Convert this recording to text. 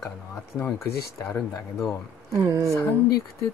かのあっちの方に久慈市ってあるんだけど、三陸鉄。